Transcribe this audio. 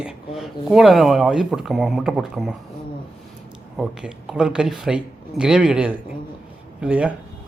கூட இது போட்டிருக்கோமா, முட்டை போட்டிருக்கோமா? ஓகே, குடல் கறி ஃப்ரை, கிரேவி கிடையாது இல்லையா?